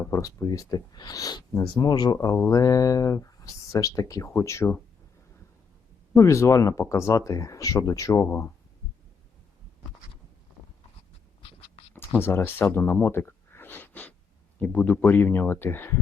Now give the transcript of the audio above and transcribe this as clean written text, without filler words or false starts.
Розповісти не зможу, але все ж таки хочу, ну, візуально показати, що до чого. Зараз сяду на мотик і буду порівнювати.